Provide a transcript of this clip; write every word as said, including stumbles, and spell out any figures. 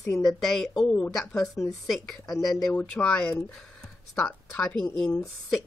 In the day, oh, that person is sick, and then they will try and start typing in sick.